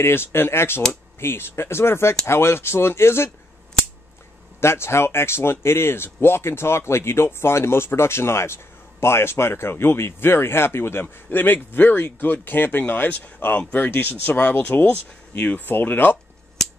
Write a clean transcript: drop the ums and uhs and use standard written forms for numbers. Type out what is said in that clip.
It is an excellent piece. As a matter of fact, how excellent is it? That's how excellent it is. Walk and talk like you don't find in most production knives. Buy a Spyderco. You'll be very happy with them. They make very good camping knives, very decent survival tools. You fold it up.